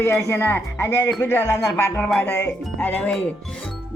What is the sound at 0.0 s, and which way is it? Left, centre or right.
Speech, left.